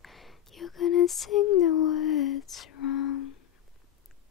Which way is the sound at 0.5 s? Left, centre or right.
Left.